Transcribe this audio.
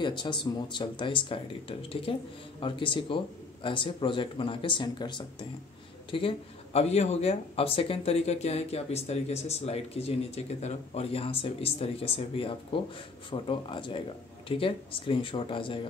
अच्छा स्मूथ चलता है इसका एडिटर, ठीक है। और किसी को ऐसे प्रोजेक्ट बना के सेंड कर सकते हैं, ठीक है। अब ये हो गया। अब सेकंड तरीका क्या है कि आप इस तरीके से स्लाइड कीजिए नीचे की तरफ और यहाँ से इस तरीके से भी आपको फ़ोटो आ जाएगा, ठीक है, स्क्रीनशॉट आ जाएगा।